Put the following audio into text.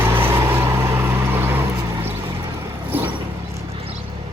(no speech)